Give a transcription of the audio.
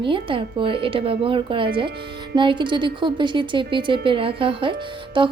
তারপর এটা ব্যবহার করা যায়। নারকেল যদি খুব বেশি চেপে চেপে রাখা হয় তখন।